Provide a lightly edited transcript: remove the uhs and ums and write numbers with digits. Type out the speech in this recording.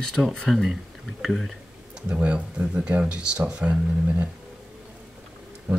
Start fanning, that'd be good. They will. They're guaranteed to start fanning in a minute.